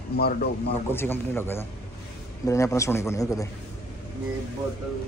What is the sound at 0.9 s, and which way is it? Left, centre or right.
A man's voice, centre.